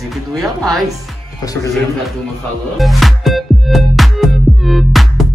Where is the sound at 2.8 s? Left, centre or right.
Centre.